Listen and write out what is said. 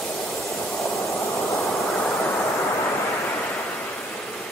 (no speech)